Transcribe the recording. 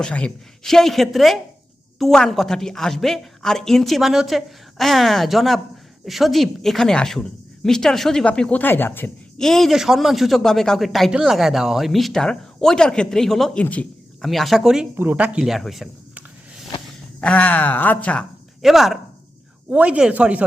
সাহেব, সেই ক্ষেত্রে তুয়ান কথাটি আসবে। আর ইঞ্চি মানে হচ্ছে হ্যাঁ জনাব সজীব এখানে আসুন, মিস্টার সজীব আপনি কোথায় যাচ্ছেন। এই যে সম্মানসূচকভাবে কাউকে টাইটেল লাগায় দেওয়া হয় মিস্টার, ওইটার ক্ষেত্রেই হলো ইঞ্চি। আমি আশা করি পুরোটা ক্লিয়ার হয়েছেন। হ্যাঁ আচ্ছা, এবার ওই যে সরি।